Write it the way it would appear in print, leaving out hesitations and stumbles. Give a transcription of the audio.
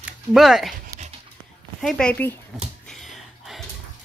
But, hey baby.